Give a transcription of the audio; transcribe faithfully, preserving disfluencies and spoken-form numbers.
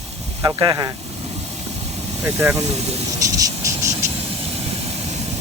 হালকা, হ্যাঁ, এই তো এখন।